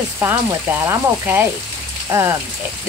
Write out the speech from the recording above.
Fine with that. I'm okay.